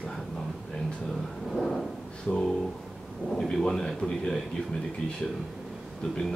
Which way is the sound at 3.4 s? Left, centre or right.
Centre.